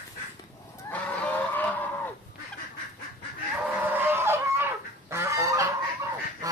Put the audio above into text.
(no speech)